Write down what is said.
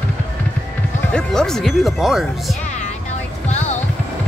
It loves to give you the bars. Yeah, $1.12.